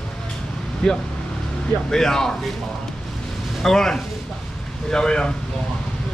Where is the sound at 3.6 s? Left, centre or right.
Centre.